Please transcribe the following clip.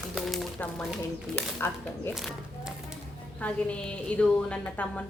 ಇದು ತಮ್ಮನ ಹೆಂಡತಿ ಅಕ್ಕಂಗೆ. ಹಾಗೆಯೇ ಇದು ನನ್ನ ತಮ್ಮನ.